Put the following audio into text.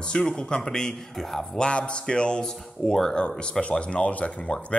Pharmaceutical company, you have lab skills or specialized knowledge that can work there.